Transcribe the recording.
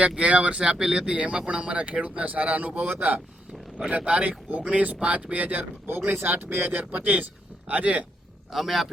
ગયા વર્ષે આપેલી હતી, એમાં પણ અમારા ખેડૂતના સારા અનુભવ હતા. એટલે તારીખ 19/8/2025 આજે અમે આ.